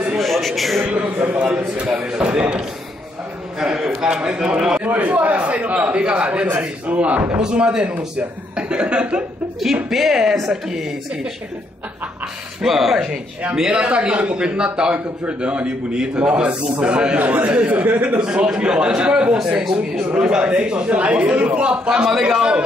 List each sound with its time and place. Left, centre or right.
0.2 s a man's voice: centre
0.9 s a man's voice: right
1.8 s speech: right
3.5 s speech: right
4.7 s a man's voice: right
7.3 s speech: right
9.8 s speech: centre
12.6 s speech: centre
13.6 s speech: right
17.2 s a man's voice: right
18.2 s speech: right